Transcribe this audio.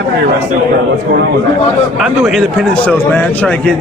Wrestling career? What's going on with that? I'm doing independent shows, man. I'm trying to get